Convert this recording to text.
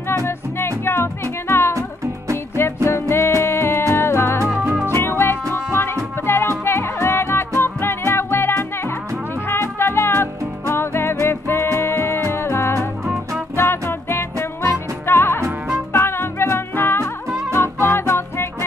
Nervous snake you're thinking of, Egyptian Nilla. She weighs 220, but they don't care. They like plenty that way down there. She has the love of every fella. Does her dancing when she starts by the river now. The boys all take.